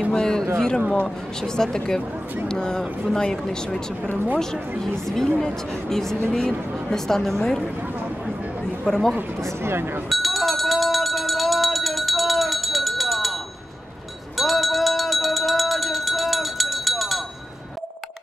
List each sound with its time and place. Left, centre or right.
0.1 s speech: centre
8.8 s speech: centre
9.4 s speech: right
10.0 s a sound: centre
14.3 s music: centre